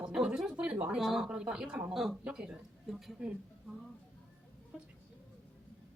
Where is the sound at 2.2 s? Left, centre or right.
Centre.